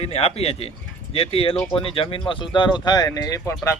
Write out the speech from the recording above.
આપીએ છીએ, જેથી એ લોકોની જમીનમાં સુધારો થાય અને એ પણ.